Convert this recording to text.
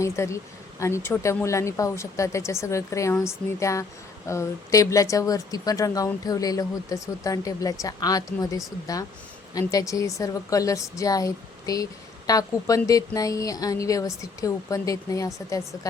तरी. आणि छोट्या मुलांनी पाहू शकता, त्याच्या सगळं क्रेयॉन्सनी त्या टेबलाच्या वरती पण रंगावून ठेवलेलं होतंच होतं आणि टेबलाच्या आतमध्ये सुद्धा. आणि त्याचे हे सर्व कलर्स जे आहेत ते टाकू पण देत नाही आणि व्यवस्थित ठेवू पण देत नाही, असं त्याचं.